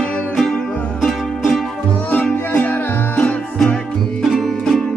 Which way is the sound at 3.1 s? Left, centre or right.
Left.